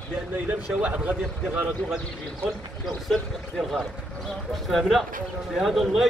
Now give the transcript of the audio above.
لأن الا مشى واحد غادي يقضي غرضه غادي يجي يدخل يغسل يقضي الغرض. واش فهمنا؟ لهذا الله.